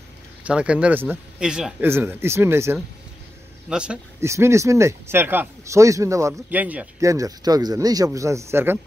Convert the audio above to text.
Çanakkale'nin neresinden? Ezine. Ezine'den. İsmin ne senin? Nasıl? İsmin ne? Serkan. Soy ismin ne vardır? Gencer. Gencer. Çok güzel. Ne iş yapıyorsun sen Serkan?